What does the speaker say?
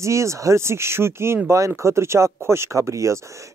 عزیٖز ۂرسٕکۍ شوقیٖن باین خٲطرٕ چھِ اکھ خۄش خبری حظ۔